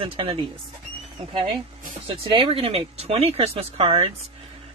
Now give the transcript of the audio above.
And 10 of these. Okay, so today we're going to make 20 Christmas cards.